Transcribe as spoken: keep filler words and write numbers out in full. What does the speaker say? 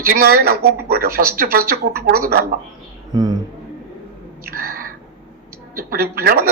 சினிமாவே நான் கூப்பிட்டு போயிட்டேன். ஃபர்ஸ்ட் ஃபர்ஸ்ட் கூப்பிட்டு போனது நான் தான். ம். இப்படி இப்படி நடந்த.